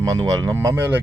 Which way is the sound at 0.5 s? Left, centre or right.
Right.